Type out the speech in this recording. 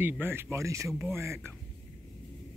Black spot, he's so black.